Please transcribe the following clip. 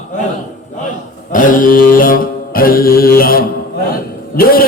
আল্লাহ আল্লাহ। জোরে।